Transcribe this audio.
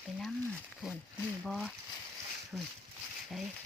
ไปนำ พุ้น มีบ่ พุ้น ไป